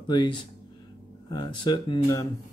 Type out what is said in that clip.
These certain